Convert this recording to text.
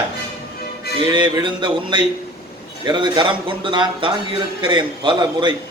கீழே விழுந்த உன்னை எனது கரம் கொண்டு நான் தாங்கியிருக்கிறேன் பல முறை.